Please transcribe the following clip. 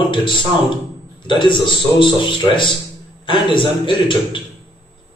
Unwanted sound that is a source of stress and is an irritant.